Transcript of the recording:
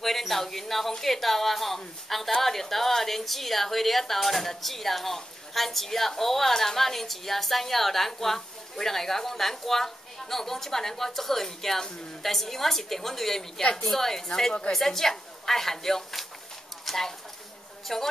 花莲豆仁啦、风过豆啊吼，红豆啊、绿豆啊、莲子啦、花莲仔豆啊、栗栗子啦吼，番薯啦、蚵仔啦、马铃薯啦、山药、南瓜。有人会共我讲南瓜，拢有讲这摆南瓜足好的物件，但是因为我是淀粉类的物件，所以会使食爱限量。来，像讲。